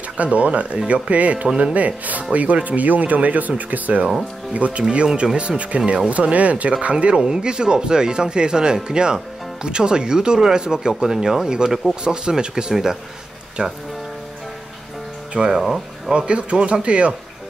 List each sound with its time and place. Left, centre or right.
0.2 s speech: right
15.3 s speech: centre